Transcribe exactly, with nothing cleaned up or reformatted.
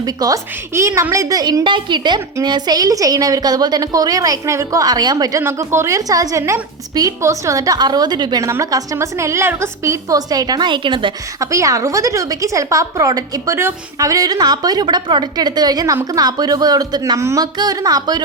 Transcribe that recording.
Because ഈ നമ്മളിത് ഉണ്ടാക്കിയിട്ട് സെയിൽ ചെയ്യുന്നവർക്ക് അതുപോലെ തന്നെ കൊറിയർ അയക്കണവർക്കോ അറിയാൻ പറ്റും, നമുക്ക് കൊറിയർ ചാർജ് തന്നെ സ്പീഡ് പോസ്റ്റ് വന്നിട്ട് അറുപത് രൂപയാണ്. നമ്മൾ കസ്റ്റമേഴ്സിന് എല്ലാവർക്കും സ്പീഡ് പോസ്റ്റ് ആയിട്ടാണ് അയക്കുന്നത്. അപ്പോൾ ഈ അറുപത് രൂപയ്ക്ക് ചിലപ്പോൾ ആ പ്രോഡക്റ്റ് ഇപ്പോൾ ഒരു അവരൊരു നാൽപ്പത് രൂപയുടെ പ്രോഡക്റ്റ് എടുത്തു കഴിഞ്ഞാൽ നമുക്ക് നാൽപ്പത് രൂപ കൊടുത്ത് നമുക്ക് ഒരു നാൽപ്പത്.